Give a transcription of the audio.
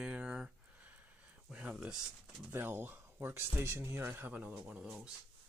We have this Dell workstation here. I have another one of those.